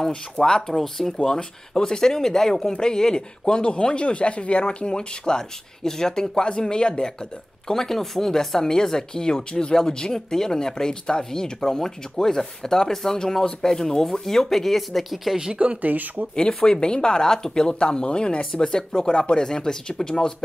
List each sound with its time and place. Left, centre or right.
0.4 s speech: centre
7.6 s speech: centre
15.3 s speech: right
15.8 s speech: right
16.6 s speech: left
17.7 s speech: left